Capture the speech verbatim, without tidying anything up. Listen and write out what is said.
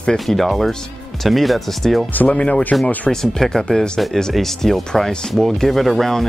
fifty dollars. To me, that's a steal. So let me know what your most recent pickup is that is a steal price. We'll give it around.